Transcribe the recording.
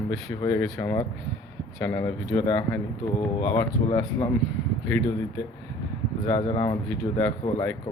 বেশি হয়ে গেছে আমার চ্যানেলে ভিডিও দেওয়া হয়নি, তো আবার চলে আসলাম ভিডিও দিতে। যারা যারা আমার ভিডিও দেখো, লাইক।